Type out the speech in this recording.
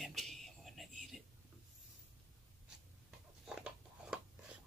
I'm gonna eat it.